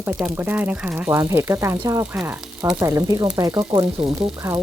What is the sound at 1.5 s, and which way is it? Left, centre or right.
Speech, right.